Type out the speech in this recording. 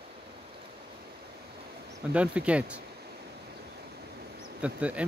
And don't forget that the